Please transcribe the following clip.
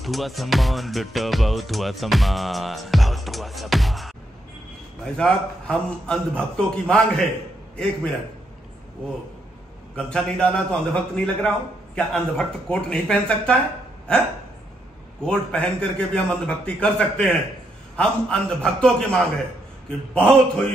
हुआ सम्मान बेटा, बहुत हुआ सम्मान, बहुत हुआ सम्मान। भाई साहब, हम अंधभक्तों की मांग है। एक मिनट, वो गमछा नहीं डाला तो अंधभक्त नहीं लग रहा हूं क्या? अंधभक्त कोट नहीं पहन सकता है? है? कोट पहन करके भी हम अंधभक्ति कर सकते हैं। हम अंधभक्तों की मांग है कि बहुत हुई।